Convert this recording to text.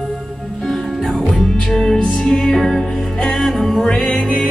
Now winter is here and I'm ringing.